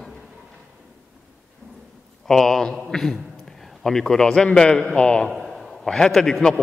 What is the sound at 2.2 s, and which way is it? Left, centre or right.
A man's voice, centre.